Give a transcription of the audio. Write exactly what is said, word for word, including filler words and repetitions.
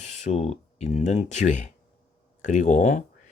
수 있는 기회, 그리고.